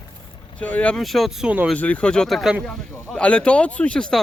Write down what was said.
Ja bym się odsunął, jeżeli chodzi o te kamienie. Ale to odsuń się stamtąd.